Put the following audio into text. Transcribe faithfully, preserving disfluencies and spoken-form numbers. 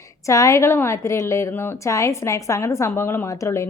ചായകൾ മാത്രമേ ഉള്ളായിരുന്നു. ചായ, സ്നാക്സ്, അങ്ങനത്തെ സംഭവങ്ങൾ മാത്രമേ ഉള്ളായിരുന്നു.